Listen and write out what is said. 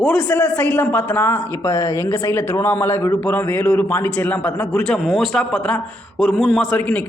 ஒரு சில சைட்லாம் பார்த்தோன்னா, இப்போ எங்கள் சைடில் திருவண்ணாமலை, விழுப்புரம், வேலூர், பாண்டிச்சேரிலாம் பார்த்தோன்னா குர்ஜா மோஸ்ட்டாக பார்த்தோன்னா ஒரு 3 மாதம் வரைக்கும் நிற்கும்.